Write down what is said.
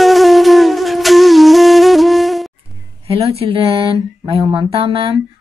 Hello children, मैं हूं ममता ma'am.